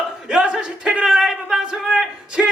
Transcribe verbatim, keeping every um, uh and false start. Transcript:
여섯 시 퇴근 라이브 방송을.